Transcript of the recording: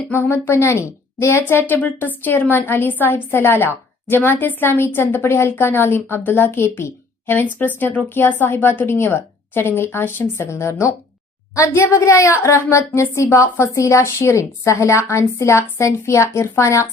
Muhammad Ponnani, Daya charitable trust chairman Ali Sahib Salalah, Jamaat Islami Chanthappadi ഹൽക്ക നാലിം Abdulla KP, heavens president Ruqiya Sahiba തുടങ്ങിയവർ ചടങ്ങിൽ ആശംസകൾ നേർന്നു. അധ്യാപകരായ റഹ്മത്ത്, നസീബ, ഫസീല, ഷീറിൻ, സഹല, അൻസില, സൻഫിയ, ഇർഫാന,